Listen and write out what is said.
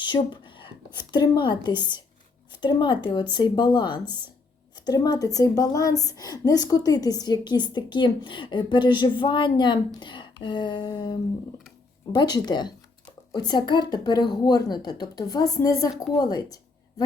Щоб втримати оцей баланс, втримати цей баланс, не скотитись в якісь такі переживання. Бачите, оця карта перегорнута, тобто вас не заколить.